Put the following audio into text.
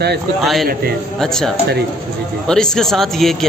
इसको तरी कहते हैं। अच्छा, तरी, जी जी। और इसके साथ ये क्या?